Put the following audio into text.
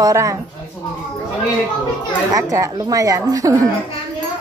Orang. Agak lumayan.